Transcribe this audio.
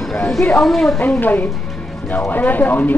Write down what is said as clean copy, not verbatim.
You could own me with anybody. No, I can't own you.